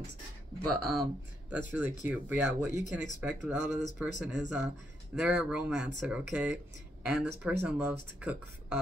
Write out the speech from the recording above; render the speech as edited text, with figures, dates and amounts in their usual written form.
But that's really cute. But yeah, what you can expect out of this person is they're a romancer, okay? And this person loves to cook.